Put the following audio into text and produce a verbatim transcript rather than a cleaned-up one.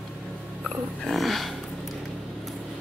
Open.